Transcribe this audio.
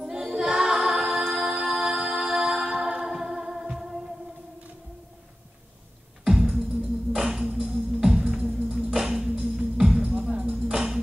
And I.